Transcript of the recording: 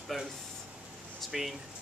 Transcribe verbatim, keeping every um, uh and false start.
Both. It's been.